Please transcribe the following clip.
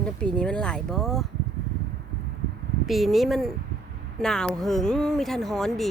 ປີນີ້ມັນຫຼາຍບໍ່? ปีนี้มันหนาวเหิง มีทันฮ้อนดี